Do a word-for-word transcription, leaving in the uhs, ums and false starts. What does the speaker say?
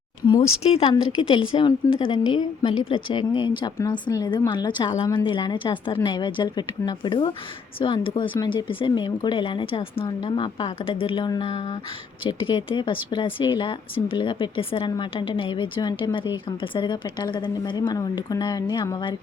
Mostly ఇది అందరికీ తెలిసే ఉంటుంది కదండి, మళ్ళీ ప్రత్యేకంగా ఏం చెప్పనవసరం లేదు. మనలో చాలామంది ఇలానే చేస్తారు నైవేద్యాలు పెట్టుకున్నప్పుడు. సో అందుకోసం అని చెప్పేసి మేము కూడా ఇలానే చేస్తూ ఉంటాం. మా పాక దగ్గరలో ఉన్న చెట్టుకైతే పసుపు రాసి ఇలా సింపుల్గా పెట్టేశారనమాట. అంటే నైవేద్యం అంటే మరి కంపల్సరీగా పెట్టాలి కదండి, మరి మనం వండుకున్నవన్నీ అమ్మవారికి.